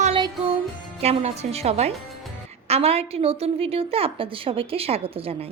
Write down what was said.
আলাইকুম, কেমন আছেন সবাই? আমার একটি নতুন ভিডিওতে আপনাদের সবাইকে স্বাগত জানাই।